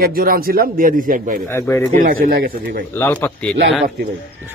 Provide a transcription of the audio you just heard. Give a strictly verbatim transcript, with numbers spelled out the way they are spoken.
এক জোড়া আনছিলাম, দিয়ে দিছি এক বাইরে, এক বাইরে দিয়ে খুলনা চলে গেছে। জি ভাই। লাল পাত্তি, লাল পাত্তি ভাই।